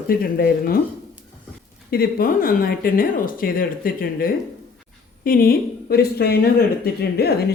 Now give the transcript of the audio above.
എടുത്തിട്ടുണ്ടായിരുന്നു. ഇതിപ്പോൾ നന്നായിട്ട് തന്നെ റോസ്റ്റ് ചെയ്തെടുത്തിട്ടുണ്ട്. ഇനി ഒരു സ്ട്രെയിനർ എടുത്തിട്ടുണ്ട്. അതിന്.